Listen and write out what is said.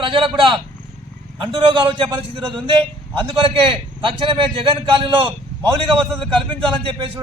ప్రజలకు కూడా అంటురోగాలు వచ్చే పరిస్థితి ఈరోజు ఉంది. అందుకొరకే తక్షణమే జగన్ కాలనీలో మౌలిక వసతులు కల్పించాలని చెప్పేసి.